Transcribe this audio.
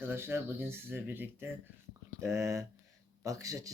Arkadaşlar, bugün sizle birlikte bakış açısı.